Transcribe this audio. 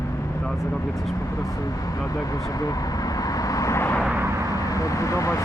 Teraz robię coś po prostu dlatego, żeby odbudować.